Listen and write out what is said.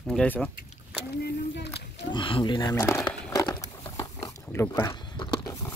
Yan guys, oh. Huli namin. Hulog pa.